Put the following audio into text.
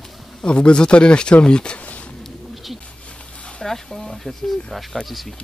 A vůbec ho tady nechtěl mít. Určitě. Bráško. Bráška, ať si svítí.